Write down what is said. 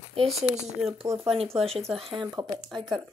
This is the funny plush. It's a hand puppet. I got.